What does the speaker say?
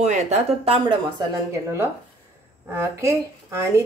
येता तो तांबडो मसाल्यान केलेलो. ओके, आनी.